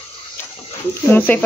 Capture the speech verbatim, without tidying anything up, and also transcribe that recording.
Não sei.